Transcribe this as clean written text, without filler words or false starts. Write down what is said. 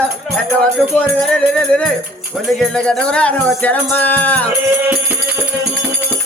కట్ట వద్దుకోని ఒళ్ళు గిళ్ళ గడ్డకురాను వచ్చారమ్మా.